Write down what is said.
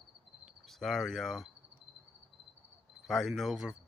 Sorry, y'all. Fighting over